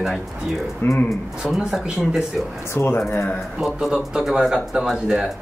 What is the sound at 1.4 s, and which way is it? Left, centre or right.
Speech, centre.